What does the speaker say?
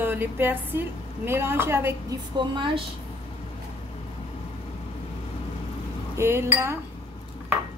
Le persil mélangé avec du fromage. Et là,